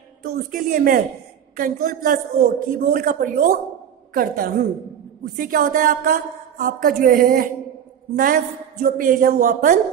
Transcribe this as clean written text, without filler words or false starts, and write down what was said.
तो उसके लिए मैं Ctrl+O keyboard का प्रयोग करता हूँ। उससे क्या होता है, आपका जो है नया जो पेज है वो ओपन।